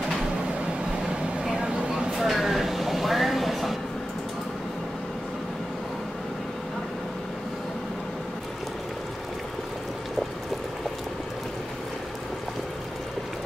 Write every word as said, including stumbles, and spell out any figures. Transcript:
And I'm looking for a worm with some.